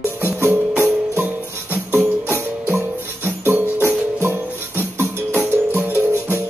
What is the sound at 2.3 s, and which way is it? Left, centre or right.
Music, right.